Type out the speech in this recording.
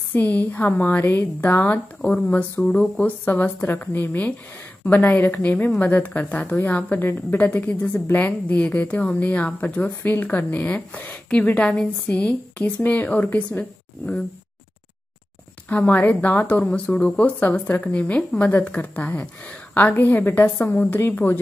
सी हमारे दांत और मसूड़ों को स्वस्थ रखने में, बनाए रखने में मदद करता है। तो यहाँ पर बेटा देखिए जैसे ब्लैंक दिए गए थे, हमने यहाँ पर जो है फिल करने हैं कि विटामिन सी किसमें और किसमें हमारे दांत और मसूड़ों को स्वस्थ रखने में मदद करता है। आगे है बेटा समुद्री भोजन।